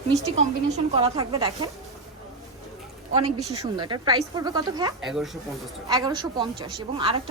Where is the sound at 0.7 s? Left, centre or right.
Centre.